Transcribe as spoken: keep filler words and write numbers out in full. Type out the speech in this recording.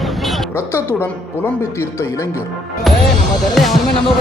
இரத்தத்துடன் புலம்பி தீர்த்த இளைஞர். நம்ம தெருல எவனுமே நம்ப.